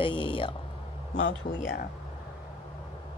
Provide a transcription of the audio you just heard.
也有猫出牙。